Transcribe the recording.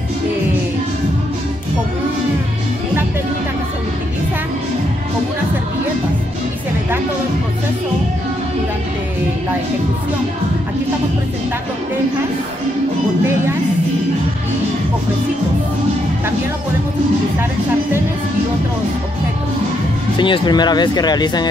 Con una técnica que se utiliza con unas servilletas y se le da todo el proceso durante la ejecución. Aquí estamos presentando tejas, botellas y cofrecitos. También lo podemos utilizar en sartenes y otros objetos. Señor, ¿es primera vez que realizan